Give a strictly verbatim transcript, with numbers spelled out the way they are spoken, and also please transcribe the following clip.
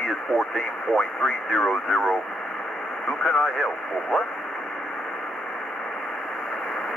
Is fourteen point three zero zero. Who can I help? Over.